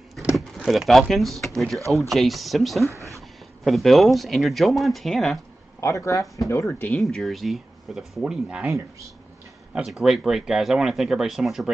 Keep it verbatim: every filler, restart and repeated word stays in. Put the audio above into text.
For the Falcons, we had your O J Simpson. For the Bills, and your Joe Montana autograph Notre Dame jersey for the forty-niners. That was a great break, guys. I want to thank everybody so much for breaking.